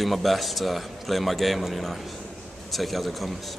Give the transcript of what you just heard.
Do my best to play my game and, you know, take it as it comes.